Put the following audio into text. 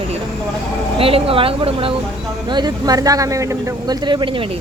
மேலும் இங்கு வழங்கப்படும் உணவும் நோய் மருந்தாக அமைய வேண்டும் என்று உங்கள் திருப்பணிந்து வேண்டுகிறேன்.